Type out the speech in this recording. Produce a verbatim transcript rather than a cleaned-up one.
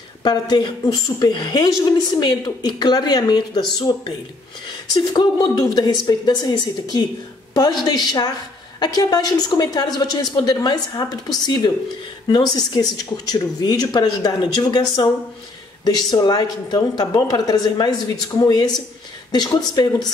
para ter um super rejuvenescimento e clareamento da sua pele. Se ficou alguma dúvida a respeito dessa receita aqui, pode deixar aqui abaixo nos comentários, eu vou te responder o mais rápido possível. Não se esqueça de curtir o vídeo para ajudar na divulgação. Deixe seu like então, tá bom? Para trazer mais vídeos como esse. Deixe quantas perguntas